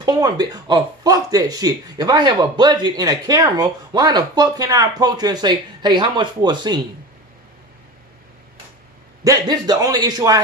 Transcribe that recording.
Porn bit or fuck that shit. If I have a budget and a camera, why the fuck can I approach her and say, hey, how much for a scene? This is the only issue I